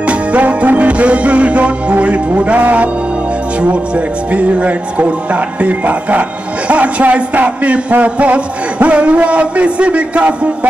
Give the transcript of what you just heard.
Down to the devil, don't know it would happen. Job's experience could not be forgotten. I try stop me purpose. Well, what me see me coffin.